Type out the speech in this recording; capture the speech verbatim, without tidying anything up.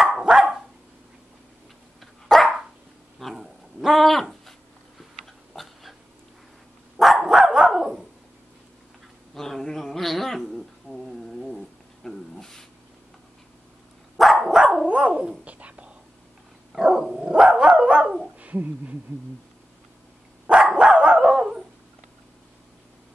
Get that ball.